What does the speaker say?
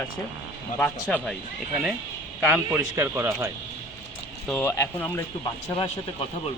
আছে বাদশা ভাই, এখানে কান পরিষ্কার করা হয়। তো এখন আমরা একটু বাদশা ভাইয়ের সাথে কথা বলবো।